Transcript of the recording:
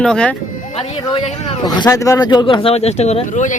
ওকে হাসাইতে পারে না, জোর করে হাসাবার চেষ্টা করে। রোজ।